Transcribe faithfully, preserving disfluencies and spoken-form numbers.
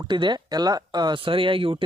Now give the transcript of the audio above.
ಹುಟ್ಟಿದೆ, ಎಲ್ಲ ಸರಿಯಾಗಿ ಹುಟ್ಟಿದೆ.